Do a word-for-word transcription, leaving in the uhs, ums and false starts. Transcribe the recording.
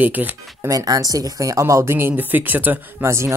En mijn aansteker kan je allemaal dingen in de fik zetten, maar zien.